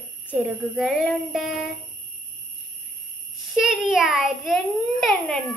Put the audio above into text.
ചിറകുകളുണ്ട്? ശരിയാ, രണ്ടെണ്ണുണ്ട്.